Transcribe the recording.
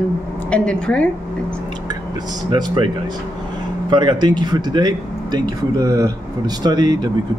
End in prayer. Okay, let's pray, guys. Father God, thank you for today. Thank you for the study that we could.